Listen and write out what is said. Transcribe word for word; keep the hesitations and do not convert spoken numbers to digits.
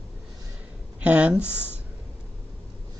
Hence,